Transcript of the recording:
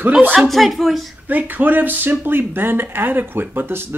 Outside voice. They could have simply been adequate, but this